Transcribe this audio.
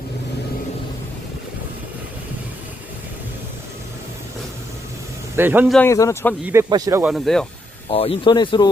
네, 현장에서는 1200밧이라고 하는데요. 인터넷으로